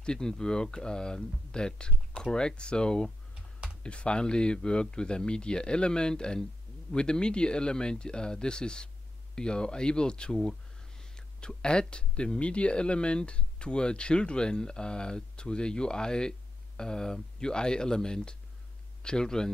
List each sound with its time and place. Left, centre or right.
0.0 s speech: centre